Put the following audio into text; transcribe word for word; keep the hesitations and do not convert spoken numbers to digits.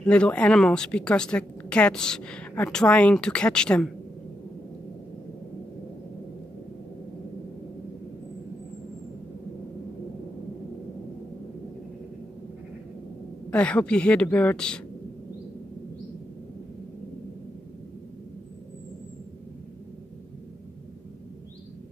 Little animals because the cats are trying to catch them. I hope you hear the birds.